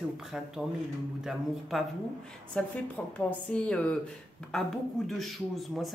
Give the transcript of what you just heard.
Au printemps, mes loulous d'amour, pas vous. Ça me fait penser à beaucoup de choses. Moi, ça